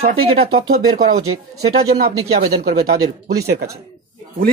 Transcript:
সঠিক এটা তথ্য বের করা উচিত, সেটার জন্য আপনি কি আবেদন করবেন তাদের পুলিশের কাছে?